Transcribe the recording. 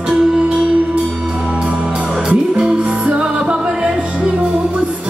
И пусть все по-прежнему, пусть.